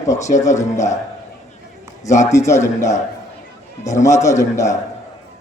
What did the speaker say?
पक्षाचा झेंडा आहे, जातीचा झेंडा आहे, धर्माचा झेंडा आहे.